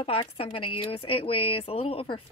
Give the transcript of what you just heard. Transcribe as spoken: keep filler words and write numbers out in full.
The box I'm gonna use, it weighs a little over